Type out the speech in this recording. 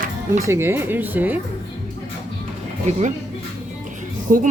음식의 일식이고요. 고구마.